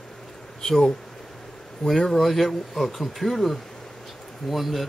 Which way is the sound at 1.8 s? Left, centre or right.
Centre.